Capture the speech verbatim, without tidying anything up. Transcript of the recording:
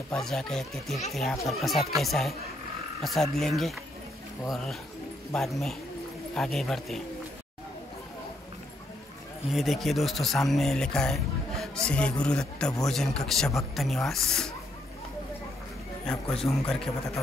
पास जाकर देखते तीर्थ यहाँ पर प्रसाद कैसा है, प्रसाद लेंगे और बाद में आगे बढ़ते हैं। ये देखिए दोस्तों, सामने लिखा है श्री गुरुदत्त भोजन कक्ष भक्त निवास। मैं आपको जूम करके बताता हूँ।